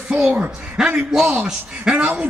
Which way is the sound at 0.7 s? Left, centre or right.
Centre.